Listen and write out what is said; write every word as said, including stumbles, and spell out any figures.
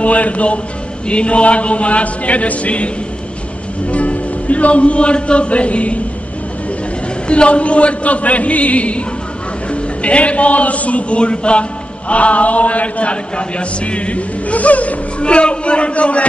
Acuerdo y no hago más que decir: los muertos de Gil, los muertos de Gil, que por su culpa ahora está Arcadia así. Los muertos de